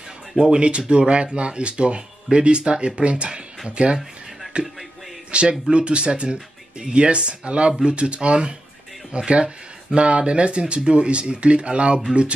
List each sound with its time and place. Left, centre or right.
0.4 s speech: right